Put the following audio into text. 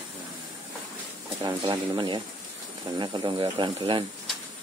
Nah, pelan-pelan teman-teman ya, karena kalau nggak pelan-pelan.